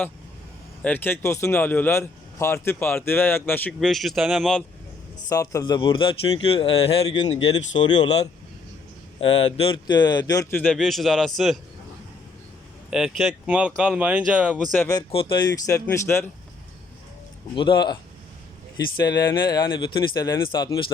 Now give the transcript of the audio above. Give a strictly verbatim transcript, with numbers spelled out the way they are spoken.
Erkek tosunu alıyorlar. Parti parti ve yaklaşık beş yüz tane mal satıldı burada. Çünkü e, her gün gelip soruyorlar. E, dört, e, dört yüz ile beş yüz arası erkek mal kalmayınca bu sefer kotayı yükseltmişler. Bu da hisselerine, yani bütün hisselerini satmışlar.